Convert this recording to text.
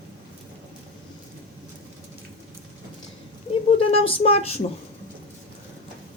І буде нам смачно.